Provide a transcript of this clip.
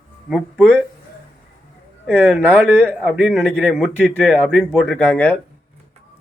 முப்பு 4 அப்படின்னு நினைக்கிறேன், முற்றிட்டு அப்படின்னு போட்டிருக்காங்க.